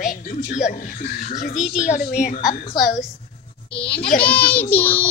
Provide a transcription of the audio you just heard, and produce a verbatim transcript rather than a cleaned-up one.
You can see the deodorant up close. And a baby.